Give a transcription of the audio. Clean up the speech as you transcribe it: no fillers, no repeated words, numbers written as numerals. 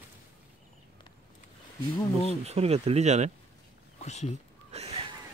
이거 뭐 소리가 들리지 않아요? 글쎄.